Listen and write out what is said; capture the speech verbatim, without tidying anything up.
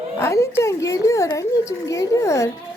Alican geliyor anneciğim, geliyor.